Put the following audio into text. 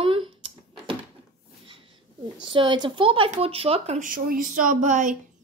So it's a 4x4 truck. I'm sure you saw by